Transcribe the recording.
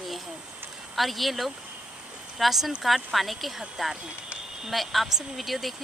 है और ये लोग राशन कार्ड पाने के हकदार हैं। मैं आप सभी वीडियो देखने।